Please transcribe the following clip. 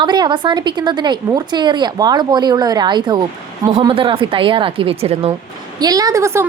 അവരെ അവസാനിപ്പിക്കുന്നതിനായി മൂർച്ചയേറിയ വാളുപോലെയുള്ള ഒരു ആയുധവും മുഹമ്മദ് റാഫി തയ്യാറാക്കി വെച്ചിരുന്നു. എല്ലാ ദിവസവും.